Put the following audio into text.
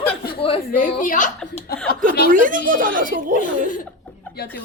수고했어. 랩이야? 그 놀리는 거잖아 저거는. 야, 쟤.